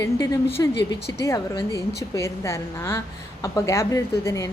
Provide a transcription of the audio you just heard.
2 நிமிஷம் ஜெபிச்சுட்டு அவர் வந்து எஞ்சி போயிருந்தாருன்னா, அப்போ கேப்ரியல் தூதன்.